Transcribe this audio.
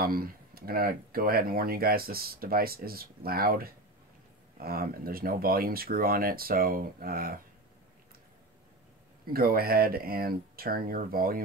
I'm gonna go ahead and warn you guys, this device is loud, and there's no volume screw on it, so go ahead and turn your volume.